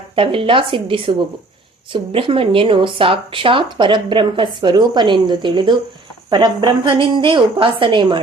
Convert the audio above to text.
ಅರ್ಥವೆಲ್ಲ ಸಿದ್ಧಿಸುವವು. ಸುಬ್ರಹ್ಮಣ್ಯನು ಸಾಕ್ಷಾತ್ ಪರಬ್ರಹ್ಮ ಸ್ವರೂಪನೆಂದು ತಿಳಿದು ಪರಬ್ರಹ್ಮನೆಂದೇ ಉಪಾಸನೆ.